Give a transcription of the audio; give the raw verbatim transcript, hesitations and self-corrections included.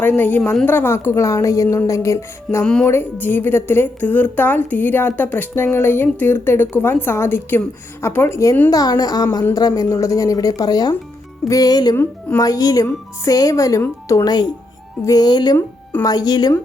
പറയുന്ന ഈ മന്ത്രവാക്കുകളാണ് എന്നുണ്ടെങ്കിൽ നമ്മുടെ ജീവിതത്തിലെ തീർത്താൽ തീരാത്ത പ്രശ്നങ്ങളെയും തീർത്തെടുക്കുവാൻ സാധിക്കും. അപ്പോൾ എന്താണ് ആ മന്ത്രം എന്നുള്ളത് ഞാൻ ഇവിടെ പറയാം. വേലും മയിലും സേവലും തുണൈ. വേലും മയിലും.